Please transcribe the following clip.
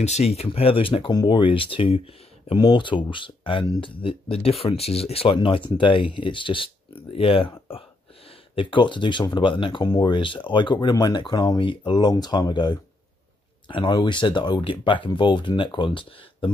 Can see, compare those Necron Warriors to Immortals, and the difference is it's like night and day. It's just, yeah, they've got to do something about the Necron Warriors. I got rid of my Necron army a long time ago, and I always said that I would get back involved in Necrons the